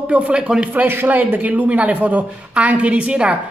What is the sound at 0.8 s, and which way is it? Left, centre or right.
Speech, right.